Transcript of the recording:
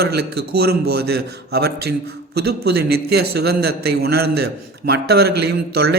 கூறும்போது அவற்றின் புதுப்புது நித்திய சுகந்தத்தை உணர்ந்து மற்றவர்களையும் தொல்லை.